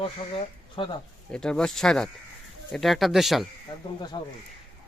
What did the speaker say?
6 দাঁত। এটার বয়স 6 দাঁত। এটা একটা দেশাল। একদম দেশাল গরু।